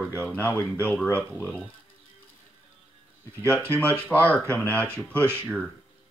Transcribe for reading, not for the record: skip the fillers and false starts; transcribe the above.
We go. Now we can build her up a little. If you got too much fire coming out, you'll push your